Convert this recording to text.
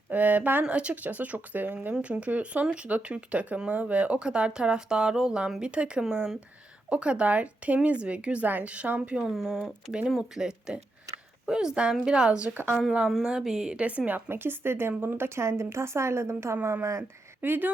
Ve ben açıkçası çok sevindim. Çünkü sonuçta Türk takımı ve o kadar taraftarı olan bir takımın o kadar temiz ve güzel şampiyonluğu beni mutlu etti. Bu yüzden birazcık anlamlı bir resim yapmak istedim. Bunu da kendim tasarladım tamamen. Video.